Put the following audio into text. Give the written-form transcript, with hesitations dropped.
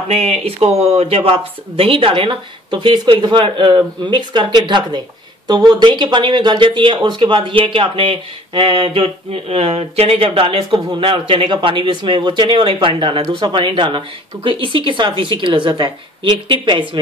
आपने इसको जब आप दही डालें ना तो फिर इसको एक दफ़ा मिक्स करके ढक दें, तो वो दही के पानी में गल जाती है। और उसके बाद ये है कि आपने जो चने जब डालने उसको भूनना है और चने का पानी भी उसमें वो चने वाला ही पानी डालना है, दूसरा पानी नहीं डालना, क्योंकि इसी के साथ इसी की लज्जत है। ये एक टिप है इसमें।